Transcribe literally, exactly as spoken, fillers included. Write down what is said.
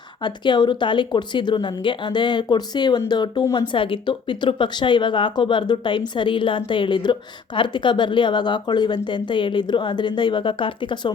ಅದಕ್ಕೆ ಅವರು ತಾಲಿ ಕೊಡಿಸಿದ್ರು ನನಗೆ. ಅದೇ ಕೊಡಿಸಿ ಒಂದು ಟೂ ಮಂತ್ಸ್ ಆಗಿತ್ತು. ಪಿತೃಪಕ್ಷ ಇವಾಗ ಹಾಕೋಬಾರ್ದು, ಟೈಮ್ ಸರಿ ಇಲ್ಲ ಅಂತ ಹೇಳಿದರು. ಕಾರ್ತಿಕ ಬರಲಿ ಅವಾಗ ಹಾಕೊಳ್ಳುವಂತೆ ಅಂತ ಹೇಳಿದರು. ಆದ್ದರಿಂದ ಇವಾಗ ಕಾರ್ತಿಕ ಸೋಮ.